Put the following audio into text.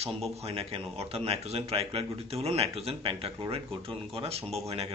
সম্ভব হয় না কেন? অর্থাৎ নাইট্রোজেন ট্রাইক্লোরাইড গঠিত হলো নাইট্রোজেন পেন্টাক্লোরাইড গঠন করা সম্ভব হয় না কেন?